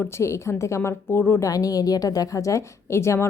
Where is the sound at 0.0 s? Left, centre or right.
Left.